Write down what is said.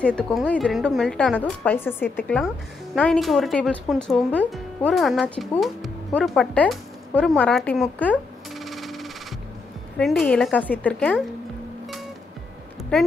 சேர்த்துக்கோங்க. இது ரெண்டும் மெல்ட் ஆனதும் ஸ்பைசஸ் சேர்த்துக்கலாம். நான் இன்றைக்கி 1 டேபிள் ஸ்பூன் சோம்பு, ஒரு அன்னாச்சி பூ, ஒரு பட்டை, ஒரு மராட்டி மொக்கு, 2 ஏலக்காய் சேர்த்துருக்கேன். 2.